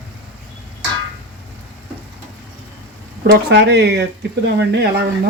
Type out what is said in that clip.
ఇప్పుడు ఒకసారి తిప్పుదామండి ఎలా ఉందో.